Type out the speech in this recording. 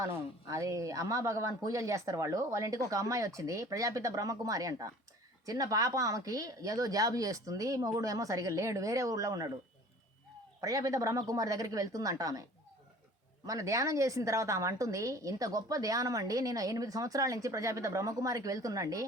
అది అమ్మా భగవాన్ పూజలు చేస్తారు వాళ్ళు. వాళ్ళ ఇంటికి ఒక అమ్మాయి వచ్చింది, ప్రజాపిత బ్రహ్మకుమారి అంట. చిన్న పాప, ఆమెకి ఏదో జాబ్ చేస్తుంది, మొగుడు ఏమో సరిగా లేడు, వేరే ఊర్లో ఉన్నాడు. ప్రజాపిత బ్రహ్మకుమారి దగ్గరికి వెళ్తుందంట ఆమె. మన ధ్యానం చేసిన తర్వాత ఆమె అంటుంది, ఇంత గొప్ప ధ్యానం అండి, నేను 8 సంవత్సరాల నుంచి ప్రజాపిత బ్రహ్మకుమారికి వెళ్తున్నాండి.